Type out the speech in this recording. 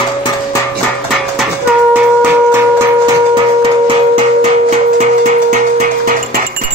(no speech)